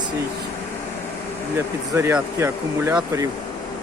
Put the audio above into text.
Для підзарядки акумуляторів.